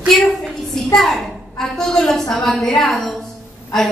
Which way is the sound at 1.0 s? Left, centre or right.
Centre.